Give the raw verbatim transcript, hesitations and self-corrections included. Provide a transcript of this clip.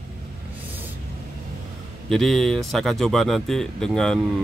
Jadi saya akan coba nanti dengan.